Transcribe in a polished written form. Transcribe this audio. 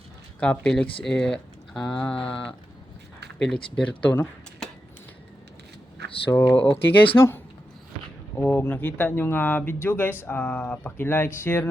Ka Felix Berto, no. So okay guys, no. Og nakita nyo nga video guys, paki-like, share.